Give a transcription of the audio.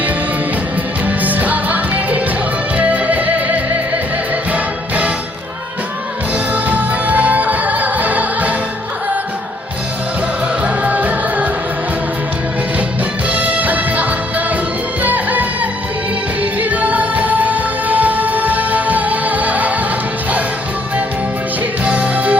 사랑의 노래. 안타까운 내.